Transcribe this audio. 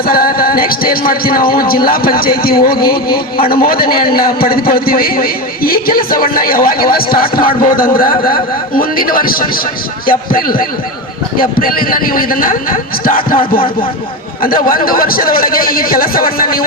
Next ಏನ್ ಮಾಡ್ತೀವಿ ನಾವು? ಜಿಲ್ಲಾ ಪಂಚಾಯತಿ ಹೋಗಿ ಅನುಮೋದನೆಯನ್ನ ಪಡೆದುಕೊಳ್ತೀವಿ. ಈ ಕೆಲಸವನ್ನ ಯಾವಾಗಿಂದ ಸ್ಟಾರ್ಟ್ ಮಾಡ್ಬೋದಂದ್ರ ಮುಂದಿನ ವರ್ಷ ಏಪ್ರಿಲ್ ಇಂದ ನೀವು ಇದನ್ನ ಸ್ಟಾರ್ಟ್ ಮಾಡ್ಬೋದು. ಅಂದ್ರೆ ಒಂದು ವರ್ಷದ ಒಳಗೆ ಈ ಕೆಲಸವನ್ನ ನೀವು.